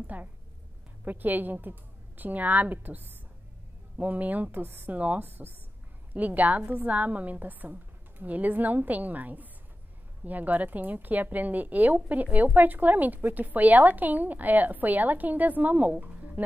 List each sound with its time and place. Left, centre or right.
0.0 s a woman's voice: right
4.9 s a woman's voice: right